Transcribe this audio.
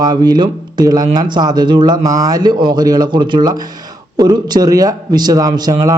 ഭാവിയിലും തിളങ്ങാൻ സാധ്യതയുള്ള 4 ഓഹരികളെക്കുറിച്ചുള്ള ഒരു ചെറിയ വിശദാംശങ്ങളാണ്.